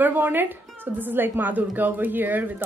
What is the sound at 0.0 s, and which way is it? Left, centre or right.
A woman's voice, right.